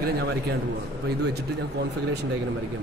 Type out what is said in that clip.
ഞാൻ വരയ്ക്കാനായിട്ട് പോകണം. അപ്പോൾ ഇത് വെച്ചിട്ട് ഞാൻ കോൺഫിഗറേഷൻ ഡയഗ്രാം വരയ്ക്കാൻ.